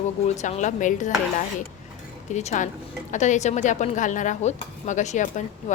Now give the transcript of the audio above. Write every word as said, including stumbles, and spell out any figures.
गूळ चांगला मेल्ट झालेला आहे, किती छान. आता याच्यामध्ये आपण घालणार आहोत मगाशी आपण.